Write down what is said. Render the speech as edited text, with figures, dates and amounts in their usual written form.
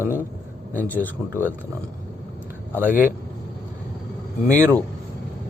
నేను చేసుకుంటూ వెళ్తున్నాను. అలాగే మీరు.